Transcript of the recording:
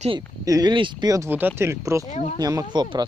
Или изпият водата, или просто няма какво правят.